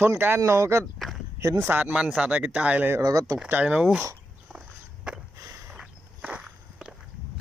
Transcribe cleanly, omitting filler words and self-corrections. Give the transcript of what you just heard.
ชนกันเนาะก็ เห็นสาดมันสาดอะไรกระจายเลย เราก็ตกใจนะอู้